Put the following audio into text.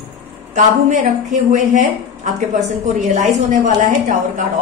काबू में रखे हुए है। आपके पर्सन को रियलाइज होने वाला है। Tower card.